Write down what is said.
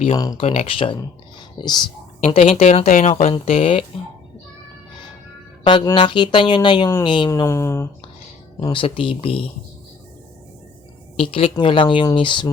Yung connection. Hintay-hintay lang tayo ng konti. Pag nakita nyo na yung name nung sa TV, i-click nyo lang yung mismo.